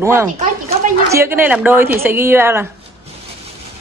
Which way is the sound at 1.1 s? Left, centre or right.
Centre.